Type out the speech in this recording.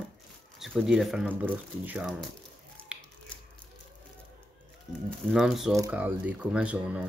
Si può dire fanno brutti, diciamo. Non so caldi come sono.